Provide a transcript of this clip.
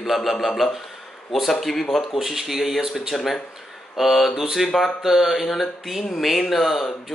Blah blah blah blah, वो सब की भी बहुत कोशिश की गई है इस पिक्चर में। दूसरी बात, इन्होंने तीन मेन जो